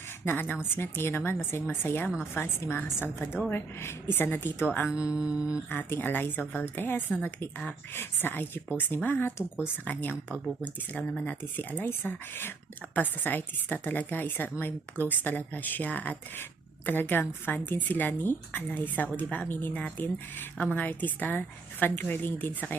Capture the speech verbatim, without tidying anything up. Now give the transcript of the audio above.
Na announcement. Ngayon naman, masayang masaya ang mga fans ni Maja Salvador. Isa na dito ang ating Alyssa Valdez na nag-react sa I G post ni Maja tungkol sa kanyang pagbubuntis. Alam naman natin si Alyssa, basta sa artista talaga, isa, may close talaga siya at talagang fan din sila ni Alyssa. O di ba, aminin natin, ang mga artista, fangirling din sa kaya.